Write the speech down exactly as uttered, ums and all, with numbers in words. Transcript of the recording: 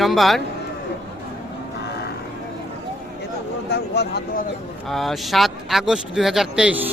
সোমবার সাত আগস্ট দুই হাজার তেইশ।